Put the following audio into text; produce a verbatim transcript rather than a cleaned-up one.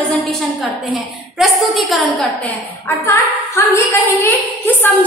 Presentation करते हैं, प्रस्तुतिकरण करते हैं। अर्थात हम ये कहेंगे कि।